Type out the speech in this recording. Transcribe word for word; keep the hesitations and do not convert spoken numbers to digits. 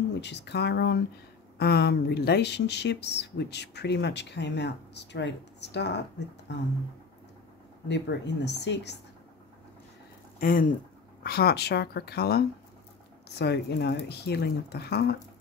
Which is Chiron, um, relationships, which pretty much came out straight at the start with um, Libra in the sixth, and heart chakra color, so, you know, healing of the heart.